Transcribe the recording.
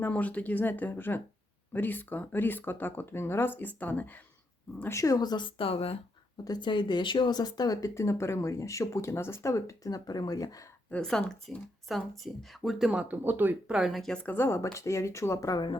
Може тоді, знаєте, вже різко, різко так от він раз і стане. А що його заставить? От ця ідея, що його заставить піти на перемир'я? Що Путіна заставить піти на перемир'я? Санкції, санкції, ультиматум. Отой, правильно, як я сказала, бачите, я відчула правильно.